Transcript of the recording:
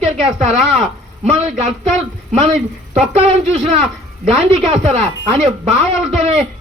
వేస్తారా, మన తొక్కాలని చూసిన గాంధీకి వేస్తారా అనే భావాలతోనే.